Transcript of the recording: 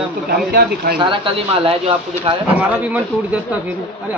तो हम क्या दिखाएंगे? सारा कल ही माल है जो आपको दिखा रहे हैं। हमारा भी मन टूट जाता फिर। अरे।